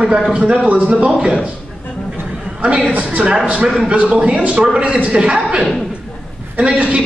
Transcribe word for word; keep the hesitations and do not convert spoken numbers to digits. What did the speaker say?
Back up from the Netherlands in the bulkheads. I mean, it's, it's an Adam Smith invisible hand story, but it, it's, it happened. And they just keep